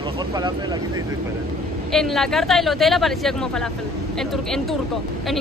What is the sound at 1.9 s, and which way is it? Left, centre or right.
Speech, centre.